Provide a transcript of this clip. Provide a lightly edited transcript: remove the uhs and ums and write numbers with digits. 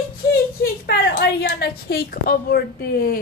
کیک برای آریانا کیک آورده.